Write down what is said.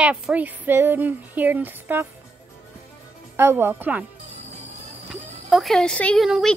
Have free food in here and stuff. Oh well, come on. Okay, see you in a week.